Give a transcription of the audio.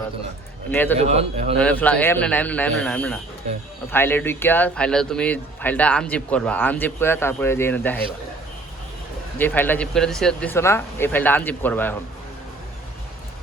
এমনি এতটুকু। এমনি না, এমনি না, এমনি না, এমনি না। ফাইলে ঢুকিয়া ফাইলটা তুমি ফাইলটা আনজিপ করবা, আনজিপ করে তারপরে যে এনে দেখাইবা যে ফাইলটা জিপ করে দিছো না, এই ফাইলটা আনজিপ করবা এখন।